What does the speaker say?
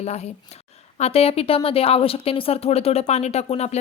आहे. आता या पिठामध्ये आवश्यकतेनुसार थोडं थोडं पाणी टाकून आपल्याला.